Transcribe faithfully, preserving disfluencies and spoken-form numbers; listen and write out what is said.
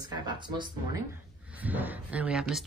Skybox most of the morning. And then we have Mister